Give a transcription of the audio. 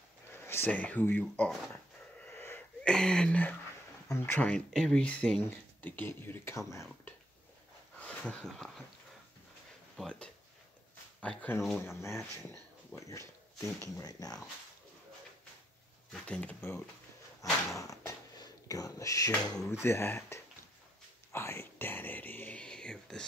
Say who you are. And I'm trying everything to get you to come out. But I can only imagine what you're thinking right now. You're thinking about, I'm not gonna show that identity of the